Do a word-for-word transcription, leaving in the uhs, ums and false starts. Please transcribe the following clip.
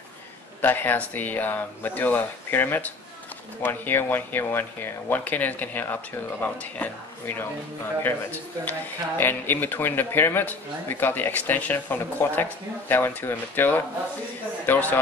That has the uh, medulla pyramid. One here, one here, one here. One kidney can have up to about ten renal uh, pyramids. And in between the pyramid, we got the extension from the cortex down into the medulla. Those are